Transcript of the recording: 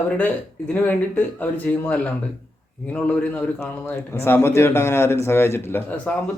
അവരുടെ ഇതിന് വേണ്ടിയിട്ട് അവർ ചെയ്യുന്നതല്ലാണ്ട് ഇങ്ങനെയുള്ളവരെയൊന്നും അവർ കാണുന്നതായിട്ട് സാമ്പത്തികമായിട്ട് അങ്ങനെ ആരും സഹായിച്ചിട്ടില്ല. സാമ്പത്തിക.